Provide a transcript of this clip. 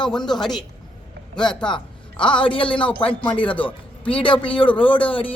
ಒಂದು ಅಡಿ, ಆಯ್ತಾ? ಆ ಅಡಿಯಲ್ಲಿ ನಾವು ಪಾಯಿಂಟ್ ಮಾಡಿರೋದು. PW road ಅಡಿ.